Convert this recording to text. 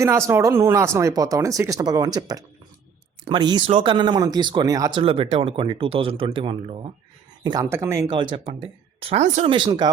నాశనం అవడం నువ్వు నాశనం అయిపోతావు అని శ్రీకృష్ణ భగవాన్ చెప్పారు. మరి ఈ శ్లోకాన్ని మనం తీసుకొని ఆచరణలో పెట్టామనుకోండి 2021లో, ఇంకా అంతకన్నా ఏం కావాలి చెప్పండి? ట్రాన్స్ఫర్మేషన్.